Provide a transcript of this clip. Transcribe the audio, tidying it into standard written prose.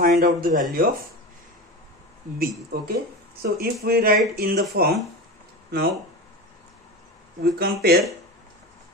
Find out the value of b. Okay, so if we write in the form, now we compare.